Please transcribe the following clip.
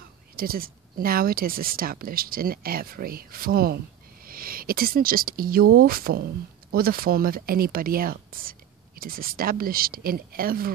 Now it is established in every form. It isn't just your form or the form of anybody else. It is established in every